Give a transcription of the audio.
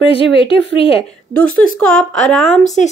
Preservative free है। दोस्तों इसको आप आराम से।